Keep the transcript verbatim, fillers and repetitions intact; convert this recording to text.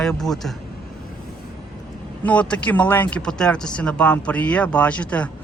Бути. Ну, от такі маленькі потертості на бампері є, бачите.